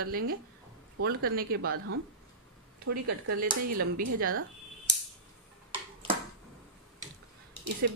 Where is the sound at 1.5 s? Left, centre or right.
Right.